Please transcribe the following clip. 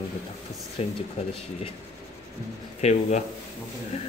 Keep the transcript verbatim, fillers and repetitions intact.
그 닥터 스트레인지 그 아저씨 배우가. 맞아요.